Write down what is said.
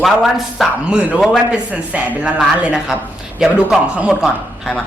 ว่าแว่น30,000หรือว่าแว่นเป็นแสนๆเป็นล้านๆเลยนะครับ เดี๋ยวมาดูกล่องทั้งหมดก่อนถ่ายมา